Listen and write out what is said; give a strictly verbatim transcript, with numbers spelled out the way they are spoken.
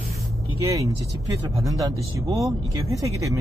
이게 이제 지피에스를 받는다는 뜻이고, 이게 회색이 되면